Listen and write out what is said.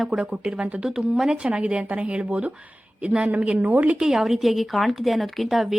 ಕೂಡ ಕೊಟ್ಟಿರುವಂತದ್ದು ತುಂಬಾನೇ ಚೆನ್ನಾಗಿದೆ ಅಂತಾನೆ ಹೇಳ್ಬೋದು. ಇದನ್ನ ನಮಗೆ ನೋಡ್ಲಿಕ್ಕೆ ಯಾವ ರೀತಿಯಾಗಿ ಕಾಣ್ತಿದೆ ಅನ್ನೋದಕ್ಕಿಂತ.